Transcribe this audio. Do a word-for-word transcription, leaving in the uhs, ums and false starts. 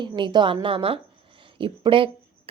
నీతో అన్నామా? ఇప్పుడే.